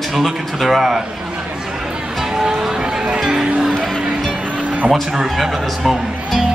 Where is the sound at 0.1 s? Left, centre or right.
Centre.